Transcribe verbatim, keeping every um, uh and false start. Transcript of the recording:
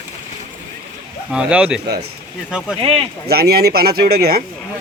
हा, जाऊ दे. बस. जाणी आणि पानाचं एवढं घ्या.